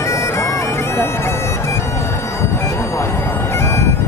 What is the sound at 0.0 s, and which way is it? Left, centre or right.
Bagpipes, left.